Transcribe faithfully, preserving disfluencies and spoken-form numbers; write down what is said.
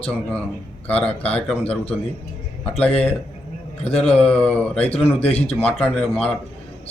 కార- కార్యక్రమం జరుగుతుంది. అట్లాగే ప్రజలు, రైతులను ఉద్దేశించి మాట్లాడే మా.